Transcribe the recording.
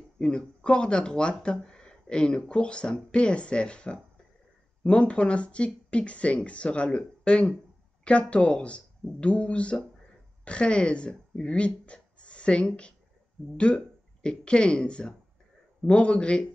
Une corde à droite et une course en PSF. Mon pronostic PIC 5 sera le 1, 14, 12, 13, 8, 5, 2 et 15. Mon regret.